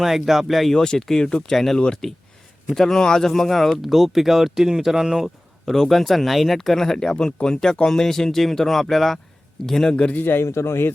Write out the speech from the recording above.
पुन्हा एकदा आपल्या युवा शेतकरी यूट्यूब चॅनलवरती. मित्रांनो, आज आपण बघणार आहोत गहू पिकावरतील मित्रांनो रोगांचा नायनाट करण्यासाठी आपण कोणत्या कॉम्बिनेशनचे मित्रांनो आपल्याला घेणं गरजेचे आहे. मित्रांनो, हे.